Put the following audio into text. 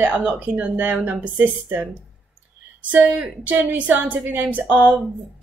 I'm not keen on the nail number system. So generally scientific names are